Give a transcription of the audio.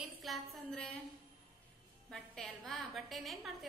ಏನ್ ಕ್ಲಾತ್ಸ್ ಅಂದ್ರೆ ಬಟ್ಟೆ ಅಲ್ವಾ? ಬಟ್ಟೆನ ಏನ್ ಮಾಡ್ತೀರಾ?